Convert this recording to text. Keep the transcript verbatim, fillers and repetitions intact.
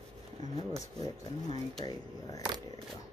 I know it's flipped. I know I ain't crazy. All right, there you go.